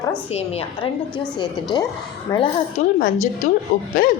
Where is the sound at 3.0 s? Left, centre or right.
Left.